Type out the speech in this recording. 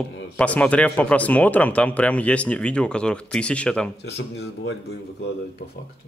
Посмотрев по просмотрам, там прям есть видео, у которых 1000 там. Сейчас, чтобы не забывать, будем выкладывать по факту.